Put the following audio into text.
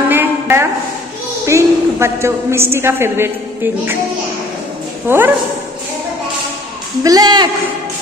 Pink, बच्चों मिष्टी का favourite pink और ब्लैक।